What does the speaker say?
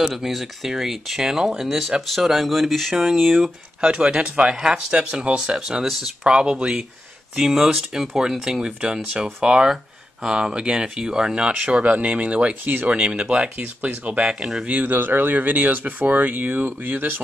Of Music Theory channel. In this episode, I'm going to be showing you how to identify half steps and whole steps. Now, this is probably the most important thing we've done so far. Again, if you are not sure about naming the white keys or naming the black keys, please go back and review those earlier videos before you view this one.